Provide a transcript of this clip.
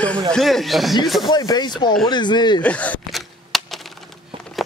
This. You used to play baseball. What is this?